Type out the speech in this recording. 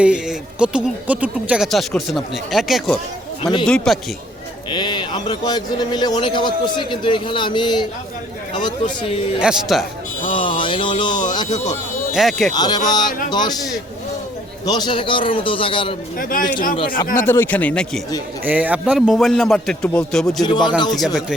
কতটুক জায়গা চাষ করছেন আপনি? 1 একর, মানে দুই পাখি। আমরা কয়েকজনে মিলে অনেক আবাদ করছি, কিন্তু এখানে আমি আবাদ করছি এক্সট্রা। হ্যাঁ, এটা হলো 1 একর। 1 একর। আর এবার 10 একরের মতো জায়গার মিষ্টি কুমড়া আছে। আপনাদের ওইখানেই নাকি? আপনার মোবাইল নাম্বারটা একটু বলতে হবে যদি বাগান থেকে।